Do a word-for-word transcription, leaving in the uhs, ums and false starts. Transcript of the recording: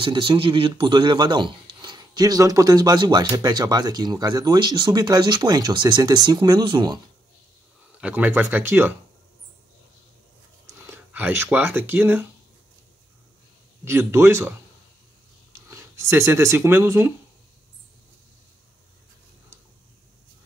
sessenta e cinco dividido por dois elevado a um. Divisão de potências de base iguais. Repete a base aqui, no caso é dois, e subtrai o expoente, ó, sessenta e cinco menos um. Ó. Aí como é que vai ficar aqui, ó? Raiz quarta aqui, né? De dois, ó. sessenta e cinco menos um.